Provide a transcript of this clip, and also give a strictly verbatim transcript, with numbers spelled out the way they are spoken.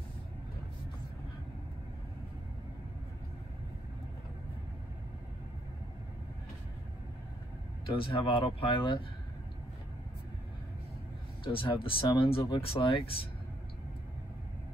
Does have autopilot. Does have the summons, it looks like.